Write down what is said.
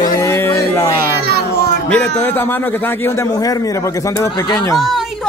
Mire, todas estas manos que están aquí son de mujer, mire, porque son dedos pequeños.